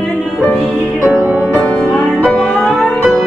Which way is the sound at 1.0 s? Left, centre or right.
Centre.